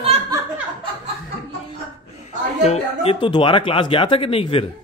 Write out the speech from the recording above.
तो ये तो दोबारा क्लास गया था कि नहीं फिर?